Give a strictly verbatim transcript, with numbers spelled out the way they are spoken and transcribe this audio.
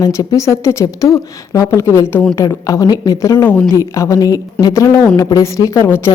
అని చెప్పి సత్య చెప్తూ లోపలికి వెళ్తూ ఉంటాడు. అవని నిద్రలో ఉంది. అవని నిద్రలో ఉన్నప్పుడే శ్రీకర్ వచ్చాడు.